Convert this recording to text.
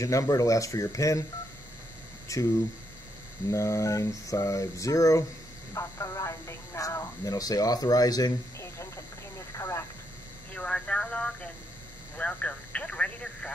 Number, it'll ask for your PIN, 2950. Authorizing now. And then it'll say authorizing. Agent and PIN is correct. You are now logged in. Welcome. Get ready to